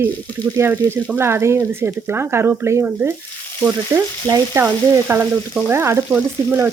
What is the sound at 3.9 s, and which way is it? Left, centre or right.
Speech, right.